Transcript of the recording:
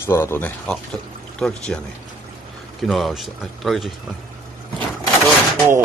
トラとね、あ、トラ吉やね。昨日はした。はい、トラ吉。はい。お。